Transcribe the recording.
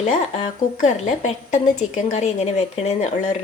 കുക്കറിൽ പെട്ടെന്ന് ചിക്കൻ കറി എങ്ങനെ വെക്കണമെന്ന് ഉള്ള ഒരു